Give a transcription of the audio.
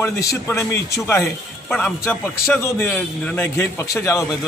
निश्चितपणे मी इच्छुक आहे, पण आमचा पक्ष जो निर्णय घेईल, पक्ष ज्याला उमेदवार.